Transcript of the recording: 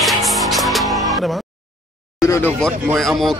Bureau de vote mooy amoo.